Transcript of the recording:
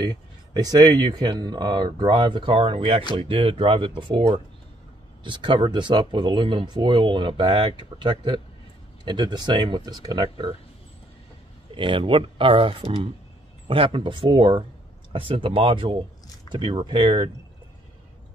They say you can drive the car, and we actually did drive it before. Just covered this up with aluminum foil in a bag to protect it, and did the same with this connector. And from what happened before, I sent the module to be repaired.